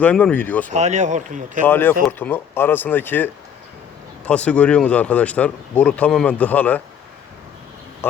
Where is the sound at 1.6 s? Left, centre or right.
Centre.